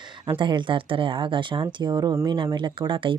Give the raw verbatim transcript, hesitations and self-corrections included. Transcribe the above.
ಅಂತ ಹೇಳ್ತಾ ಇರ್ತಾರೆ. ಆಗ ಶಾಂತಿಯವರು ಮೀನಾ ಮೇಲೆ ಕೂಡ ಕೈ.